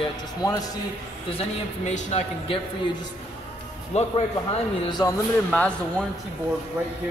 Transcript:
Just want to see if there's any information I can get for you. Just look right behind me. There's an unlimited Mazda warranty board right here.